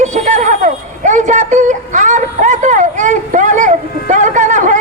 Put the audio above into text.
শিকার হব? এই জাতি আর কত এই দলে দলকানা হয়ে।